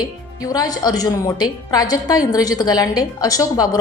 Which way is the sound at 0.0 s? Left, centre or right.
Centre.